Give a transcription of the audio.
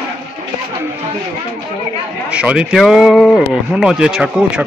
Sov tiag tiag, hnub no ces tshav kub tshav.